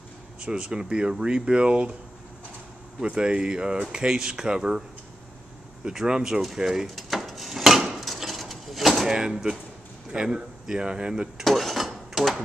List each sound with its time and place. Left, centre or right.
0.4 s speech: centre
3.0 s speech: centre
5.9 s speech: centre
7.0 s a sound: centre
10.1 s speech: centre
11.4 s dishes: centre